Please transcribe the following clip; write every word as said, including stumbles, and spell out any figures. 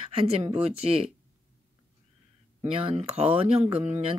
한진부지 년 건현금년.